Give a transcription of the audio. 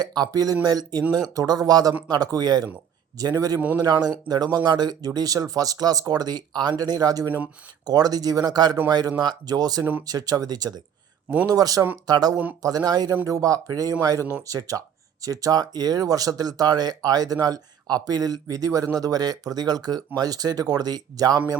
അപ്പീലിന്മേൽ ഇന്ന് തുടർവാദം നടക്കുകയായിരുന്നു. ജനുവരി 3-നാണ് Nedumangad judicial first class കോടതി ആന്റണി രാജുവിനും കോടതി ജീവനക്കാരനുമായിരുന്ന ജോസിനും ശിക്ഷ വിധിച്ചത്. 3 വർഷം തടവും 10,000 രൂപ പിഴയുമായിരുന്നു ശിക്ഷ. ശിക്ഷ 7 വർഷത്തിൽ താഴെ ആയതിനാൽ അപ്പീലിൽ വിധി വരുന്നതുവരെ പ്രതികൾക്ക് മജിസ്ട്രേറ്റ് കോടതി ജാമ്യം.